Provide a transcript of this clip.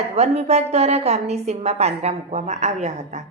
One વિભાગ દ્વારા ગામની સીમમાં પાંજરા મૂકવામાં આવ્યા હતા.